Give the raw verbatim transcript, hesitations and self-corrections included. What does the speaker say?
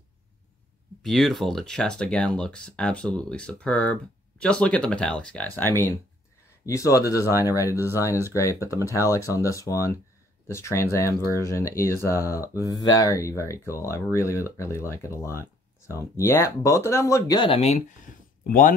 Beautiful. The chest, again, looks absolutely superb. Just look at the metallics, guys. I mean, you saw the design already. The design is great, but the metallics on this one, this Trans Am version, is uh, very, very cool. I really, really like it a lot. So, yeah, both of them look good. I mean, one